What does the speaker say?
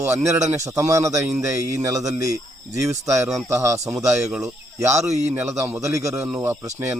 12ನೇ ಶತಮಾನದ ಹಿಂದೆ ಈ ನೆಲದಲ್ಲಿ ಜೀವಿಸ್ತಾ ಇರುವಂತಹ ಸಮುದಾಯಗಳು ಯಾರು ಈ ನೆಲದ ಮೊದಲಿಗರು ಎನ್ನುವ ಪ್ರಶ್ನೆಯನ್ನು.